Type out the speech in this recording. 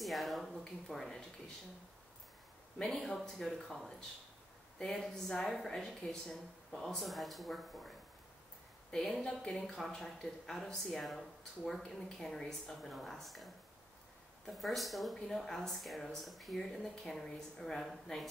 Seattle looking for an education. Many hoped to go to college. They had a desire for education, but also had to work for it. They ended up getting contracted out of Seattle to work in the canneries up in Alaska. The first Filipino Alaskeros appeared in the canneries around